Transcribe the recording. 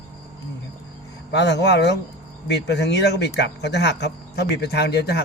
นี่ครับปลาสังกะวาบเราต้องบิดไปทางนี้แล้วก็บิดกลับเขาจะหักครับ ถ้าบิดไปทางเดียวจะหัก